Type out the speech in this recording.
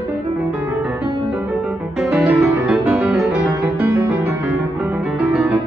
(no speech)